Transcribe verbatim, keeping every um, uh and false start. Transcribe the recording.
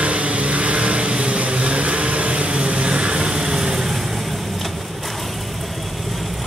(no speech)